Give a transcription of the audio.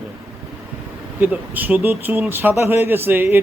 কিন্তু শুধু চুল সাদা হয়ে গেছে।